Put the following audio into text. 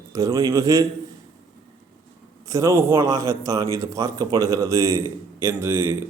பெருமைமிகு திறவுகோலாகத்தான் இது பார்க்கப்படுகிறது என்று.